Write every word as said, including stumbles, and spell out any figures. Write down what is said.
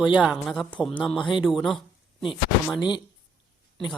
ตัวอย่างนะครับ ผมนำมาให้ดูเนาะนี่ประมาณนี้